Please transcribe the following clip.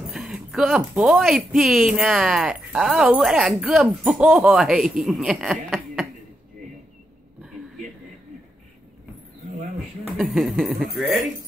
Good boy, Peanut. Oh, what a good boy. Gotta get into this jail and get that money. Well, that'll sure be Ready?